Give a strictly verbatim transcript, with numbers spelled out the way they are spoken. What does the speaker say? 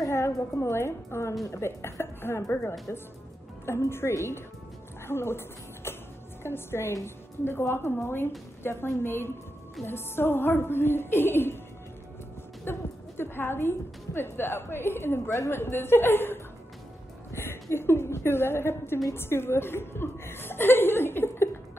I had guacamole on a, bit, on a burger like this. I'm intrigued. I don't know what to think. It's kind of strange. The guacamole definitely made that so hard for me to eat. The, the patty went that way and the bread went this way. You know, that happened to me too, look.